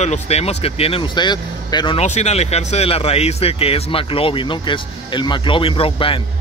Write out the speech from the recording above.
De los temas que tienen ustedes, pero no sin alejarse de la raíz de que es McLovin, ¿no? Que es el McLovin Rock Band.